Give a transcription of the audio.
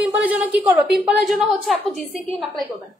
পিম্পলের জন্য কি করবো? পিম্পলের জন্য হচ্ছে আপু ginseng cream apply করবেন।